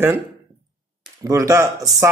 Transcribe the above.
Burada sağ.